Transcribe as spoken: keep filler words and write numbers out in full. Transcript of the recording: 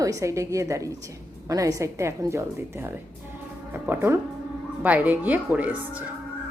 ওই সাইডে গিয়ে দাঁড়িয়েছে, মানে ওই সাইডটা এখন জল দিতে হবে। আর পটল বাইরে গিয়ে করে এসছে।